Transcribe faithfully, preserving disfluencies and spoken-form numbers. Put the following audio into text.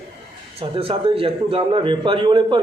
સાથે સાથે જેતપુર ગામના વેપારીઓને પણ.